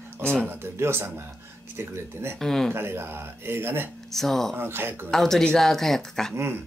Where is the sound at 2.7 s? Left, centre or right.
Right.